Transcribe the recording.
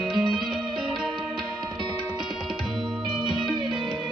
(no speech)